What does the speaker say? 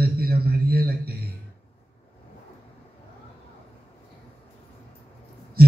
Decirle a Mariela que